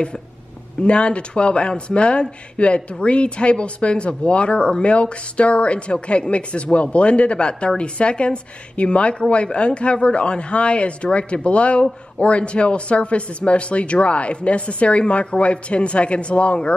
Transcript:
9 to 12 ounce mug. You add 3 tablespoons of water or milk. Stir until cake mix is well blended, about 30 seconds. You microwave uncovered on high as directed below or until surface is mostly dry. If necessary, microwave 10 seconds longer.